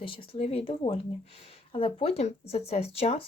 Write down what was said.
Щасливі й довольні. Але потім за це час.